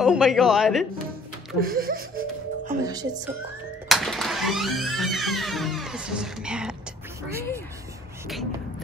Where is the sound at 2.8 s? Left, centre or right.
Centre.